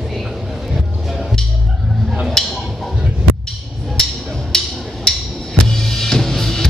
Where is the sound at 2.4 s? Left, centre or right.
Centre.